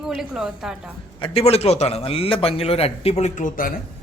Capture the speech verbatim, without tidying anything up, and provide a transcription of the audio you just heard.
അടിപൊളി ക്ലോത്ത് ആട്ടോ. അടിപൊളി ക്ലോത്താണ്. നല്ല ഭംഗിയുള്ള ഒരു അടിപൊളി ക്ലോത്താണ്.